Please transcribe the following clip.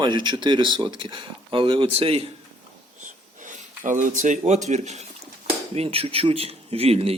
Майже 4 сотки. Але оцей отвір, він чуть-чуть вільний.